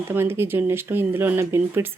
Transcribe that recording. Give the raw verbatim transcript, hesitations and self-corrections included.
ఎంతమందికి జున్ను ఇష్టం, ఇందులో ఉన్న బెనిఫిట్స్.